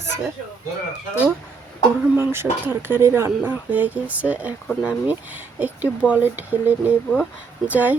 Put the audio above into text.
তো গরুর মাংসের তরকারি রান্না হয়ে গেছে। এখন আমি একটি বলে ঢেলে নেব। যাই।